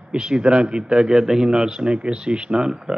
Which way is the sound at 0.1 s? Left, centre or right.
Centre.